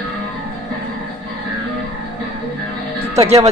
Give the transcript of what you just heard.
Tutta chiama.